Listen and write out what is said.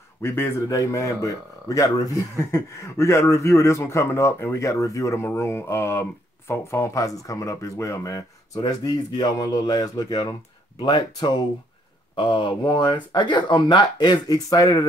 We busy today, man, but we got a review. We got a review of this one coming up, and we got a review of the maroon Foamposites coming up as well, man. So that's these. Give y'all one little last look at them. Black toe ones. I guess I'm not as excited.